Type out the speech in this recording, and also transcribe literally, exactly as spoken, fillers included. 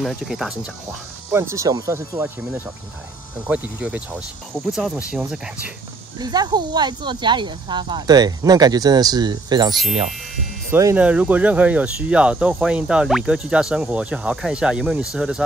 呢就可以大声讲话。不然之前我们算是坐在前面的小平台，很快弟弟就会被吵醒。我不知道怎么形容这感觉。你在户外坐家里的沙发，对，那感觉真的是非常奇妙。所以呢，如果任何人有需要，都欢迎到李哥居家生活去好好看一下有没有你适合的沙。